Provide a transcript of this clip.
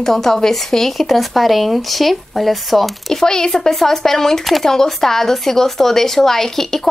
Então talvez fique transparente. Olha só. E foi isso, pessoal. Espero muito que vocês tenham gostado. Se gostou, deixa o like e